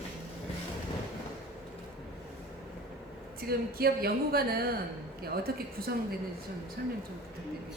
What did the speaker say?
지금 기업 연구관은 어떻게 구성되는지 좀 설명 좀 부탁드리겠습니다.